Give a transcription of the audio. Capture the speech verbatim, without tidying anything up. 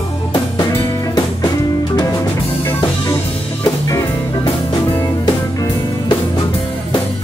(no speech)